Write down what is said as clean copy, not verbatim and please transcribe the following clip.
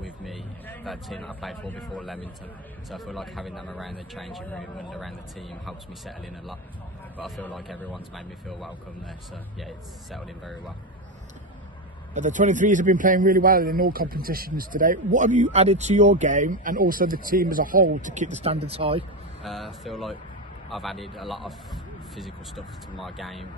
With me, that team that I played for before, Leamington. So I feel like having them around the changing room and around the team helps me settle in a lot. But I feel like everyone's made me feel welcome there. So yeah, it's settled in very well. The 23s have been playing really well in all competitions today. What have you added to your game and also the team as a whole to keep the standards high? I feel like I've added a lot of physical stuff to my game.